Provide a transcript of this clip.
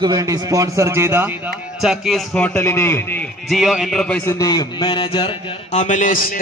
വേണ്ടി സ്പോൺസർ ചെയ്ത ചക്കീസ് ഹോട്ടലിന്റെയും ജിയോ എന്റർപ്രൈസിന്റെയും മാനേജർ അമലേഷ്.